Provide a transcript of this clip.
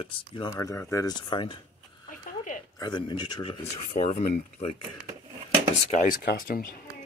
You know how hard that is to find? I found it. Are the Ninja Turtles, is there four of them in, like, disguise costumes?